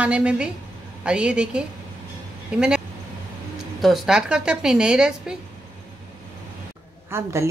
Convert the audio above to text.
खाने में भी। और ये देखिए, ये मैंने तो स्टार्ट करते हैं अपनी नई रेसिपी। हम दलिया।